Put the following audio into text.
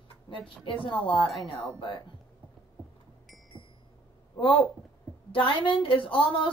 Which isn't a lot, I know, but... Whoa! Diamond is almost